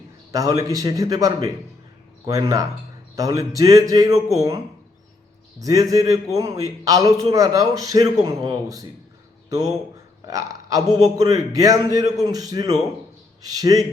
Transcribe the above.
তাহলে কি সে খেতে পারবে? কয় না। তাহলে যে যেরকম ওই আলোচনাটাও সেরকম হওয়া উচিত। তো আবু বকরের জ্ঞান যেরকম ছিল সেই।